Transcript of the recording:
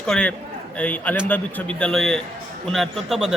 করে এই আলেমদাদ উচ্চ বিদ্যালয়ে ওনার তত্ত্বাবধানে।